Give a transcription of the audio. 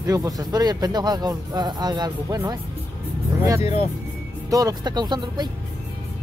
Digo, pues espero y el pendejo haga algo bueno, ¿eh? Mira todo lo que está causando el güey.